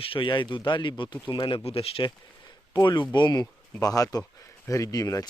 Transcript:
Що я йду далі, бо тут у мене буде ще по-любому багато грибів.